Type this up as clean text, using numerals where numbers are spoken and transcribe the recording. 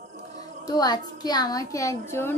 তো আজকে আমাকে একজন